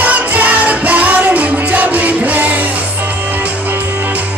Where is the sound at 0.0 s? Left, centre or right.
Right.